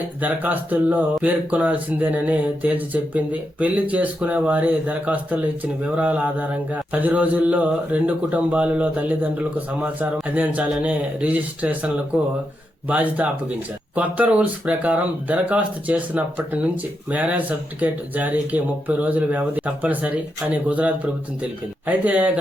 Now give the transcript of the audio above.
దరఖాస్తుల్లో పేర్కొనాల్సిందేనని తేల్చి చెప్పింది. పెళ్లి చేసుకునే వారి దరఖాస్తుల్లో ఇచ్చిన వివరాల ఆధారంగా 10 రోజుల్లో రెండు కుటుంబాలలో తల్లిదండ్రులకు సమాచారం అందించాలని రిజిస్ట్రేషన్లకు బాధ్యత అప్పగించారు. కొత్త రూల్స్ ప్రకారం దరఖాస్తు చేసినప్పటి నుంచి మ్యారేజ్ సర్టిఫికేట్ జారీకి 30 రోజుల వ్యవధి తప్పనిసరి అని గుజరాత్ ప్రభుత్వం తెలిపింది. అయితే.